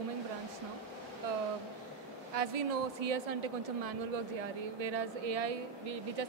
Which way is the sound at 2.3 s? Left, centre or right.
Right.